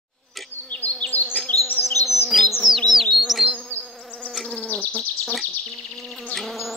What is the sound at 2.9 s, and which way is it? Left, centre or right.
Bee, centre.